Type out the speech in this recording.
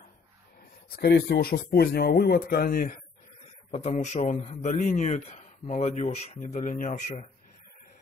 Скорее всего, что с позднего выводка они, потому что он долиняют, молодежь, не долинявшая.